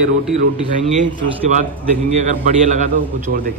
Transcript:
रोटी रोटी खाएंगे, फिर उसके बाद देखेंगे अगर बढ़िया लगा तो कुछ और देखेंगे।